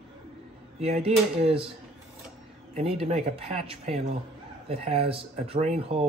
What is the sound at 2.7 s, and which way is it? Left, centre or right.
Speech, centre.